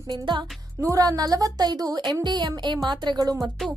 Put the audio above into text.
ನಿಂದ 145 ಎಂಡಿಎಂಎ ಮಾತ್ರೆಗಳು ಮತ್ತು.